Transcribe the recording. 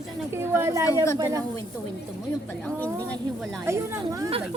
Hiwalayan pala. Ang ganda ng wento-wento mo, yung pala, ang ending ay hiwalayan. Ayun na nga. Ano ba?